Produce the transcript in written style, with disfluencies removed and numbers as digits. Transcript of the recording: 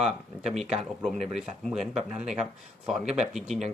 จะมีการอบรมในบริษัทเหมือนแบบนั้นเลยครับ สอนกันแบบจริงๆ